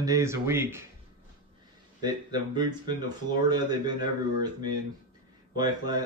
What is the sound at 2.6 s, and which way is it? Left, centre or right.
Speech, centre.